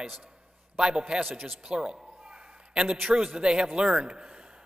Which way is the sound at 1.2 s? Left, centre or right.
Centre.